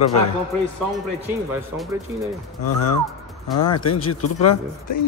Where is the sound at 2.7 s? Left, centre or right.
Left.